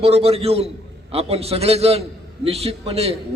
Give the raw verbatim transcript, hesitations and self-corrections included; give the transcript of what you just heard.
बरोबर घेऊन आपण सगळेजण निश्चितपणे.